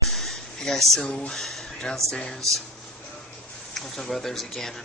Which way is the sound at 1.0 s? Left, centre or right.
Centre.